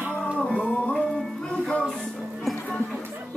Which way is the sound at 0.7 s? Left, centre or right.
Left.